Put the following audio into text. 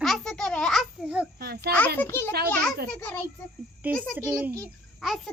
असं करा, असं हो. हा, सावधान. असं केलं की सावधान कर. असं करायचं, तसं केलं की असं.